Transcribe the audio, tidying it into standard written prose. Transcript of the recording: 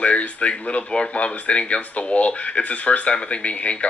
Hilarious thing. Little dwarf mom is standing against the wall. It's his first time, I think, being handcuffed.